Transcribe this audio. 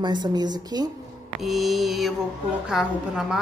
Essa mesa aqui. E eu vou colocar a roupa na